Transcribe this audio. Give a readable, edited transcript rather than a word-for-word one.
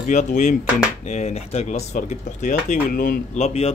أبيض، ويمكن نحتاج الأصفر جبته احتياطي، واللون الأبيض.